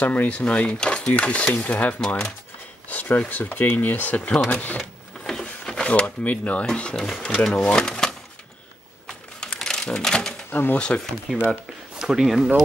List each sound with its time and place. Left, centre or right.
0.0 s speech: left
2.9 s speech: left
5.2 s drawer open or close: centre
6.7 s speech: centre
7.8 s speech: centre
9.0 s a sound: centre
9.8 s speech: centre
10.5 s speech: left
10.8 s speech: centre
12.0 s speech: centre